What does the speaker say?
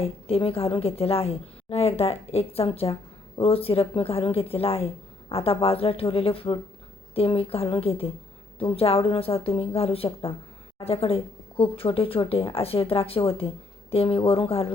ते मी घालून घेतलेलं आहे. पुन्हा एकदा एक चमचा रोज सिरप मी घालून घेतलेला आहे. आता बाजूला ठेवलेले फ्रूट ते मी घालून घेते. तुमच्या आवडीनुसार तुम्ही घालू शकता. माझ्याकडे खूप छोटे छोटे असे द्राक्षे होते, ते मी वरून घालून.